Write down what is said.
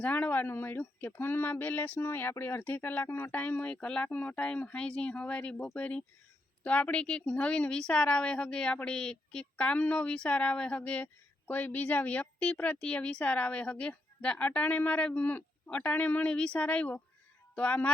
જાણવાનું મળ્યું કે ફોનમાં બેલેન્સ ન હોય, આપણી અડધી કલાકનો ટાઈમ હોય, કલાકનો ટાઈમ, હાંજી, હવારી, બપોરી, તો આપણી કંઈક નવીન વિચાર આવે હગે, આપણી કંઈક કામનો વિચાર આવે હગે, કોઈ બીજા વ્યક્તિ પ્રત્યે વિચાર આવે હગે. અટાણે મને વિચાર આવ્યો તો આ.